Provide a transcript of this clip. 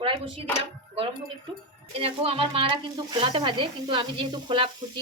কড়াই বসিয়ে দিলাম, গরম হোক একটু। এ দেখো আমার মারা কিন্তু খোলাতে ভাজে, কিন্তু আমি যেহেতু খোলা খুঁচি।